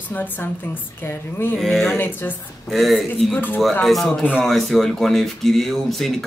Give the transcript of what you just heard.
It's not something scary. Mi niliona it's just it's good to come Ilikuwa so out. Kuna wase walikuwa naifikiria huyu msee ni.